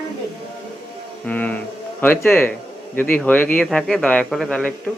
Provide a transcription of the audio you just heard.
হয়েছে? যদি হয়ে গিয়ে থাকে দয়া করে তাহলে একটু।